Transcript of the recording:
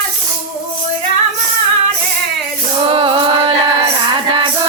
સુર મારે લોલ. રાધા.